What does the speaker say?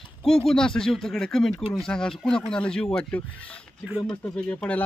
कोण कोण असं जेवतं कडे कमेंट करून सांगा, असं कुणा कुणाला जेव वाटतं. तिकडं मस्तपैकी पडायला.